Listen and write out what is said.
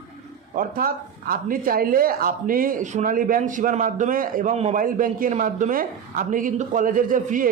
অর্থাৎ আপনি চাইলে আপনি সোনালী ব্যাংক সেবার মাধ্যমে এবং মোবাইল ব্যাংকিংয়ের মাধ্যমে আপনি কিন্তু কলেজের যে ফি।